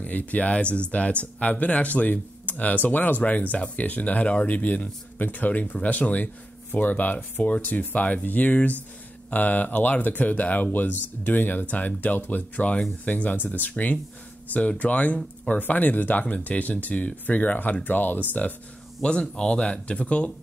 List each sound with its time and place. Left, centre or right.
0.0 s speech: left
15.6 s speech: left
19.0 s speech: centre